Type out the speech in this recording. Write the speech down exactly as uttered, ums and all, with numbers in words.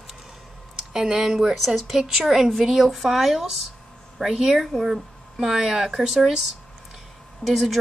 And then where it says picture and video files, right here where my uh, cursor is, there's a